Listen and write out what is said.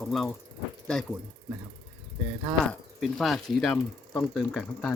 ของเราได้ผลนะครับ แต่ถ้าเป็นฝ้าสีดำต้องเติมกากน้ำตาล